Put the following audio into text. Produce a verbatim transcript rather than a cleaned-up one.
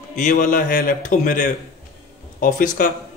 ये वाला है लैपटॉप मेरे ऑफिस का।